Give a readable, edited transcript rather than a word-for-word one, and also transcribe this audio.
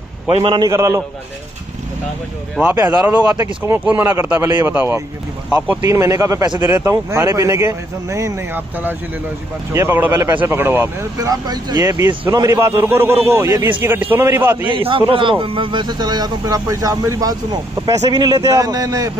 कोई मना नहीं कर रहा। लो, वहाँ पे हजारों लोग आते हैं, किसको कौन मना करता है पहले ये बताओ आप। आपको 3 महीने का मैं पैसे दे देता हूँ खाने पीने के। नहीं नहीं, आप तलाशी ले लो, ऐसी बात। ये पकड़ो पहले पैसे पकड़ो आप। फिर आप ये 20, सुनो मेरी बात, रुको रुको रुको, ये 20 की गड्डी, सुनो मेरी बात, ये सुनो सुनो, मैं वैसे चला जाता हूँ, फिर आप पैसे, आप मेरी बात सुनो। तो पैसे भी नहीं लेते आप? नहीं नहीं।